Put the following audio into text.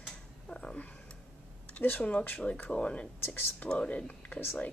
This one looks really cool and it's exploded because like